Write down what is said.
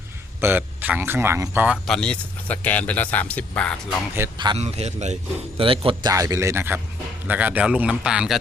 เปิดถังข้างหลัง เพราะตอนนี้สแกนไปแล้ว 30 บาท ลอง test พัน test เลย จะได้กดจ่ายไปเลยนะครับ แล้วก็เดี๋ยวลุงน้ำตาลก็